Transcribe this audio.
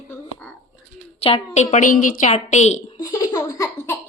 चाटे पड़ेंगे चाटे.